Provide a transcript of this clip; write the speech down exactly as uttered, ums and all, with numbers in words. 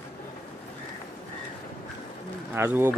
आज वो।